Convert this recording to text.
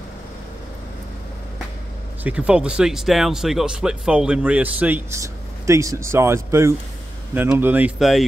So you can fold the seats down, so you've got split folding rear seats, decent sized boot, and then underneath there you've